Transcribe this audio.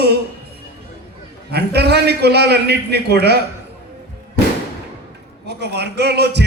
అంటరాని కులాలన్నింటినీ కూడా ఒక వర్గంలో.